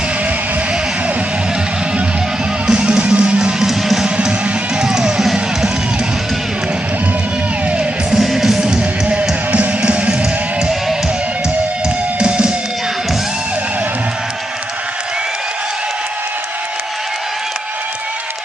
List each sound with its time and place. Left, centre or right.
2.6 s music: centre
8.1 s music: centre
9.5 s music: right
10.6 s music: centre
12.2 s music: centre